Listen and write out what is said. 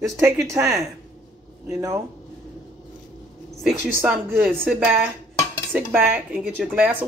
Just take your time, you know. Fix you something good. Sit back and get your glass of